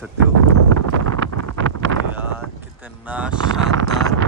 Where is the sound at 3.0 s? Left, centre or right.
Centre.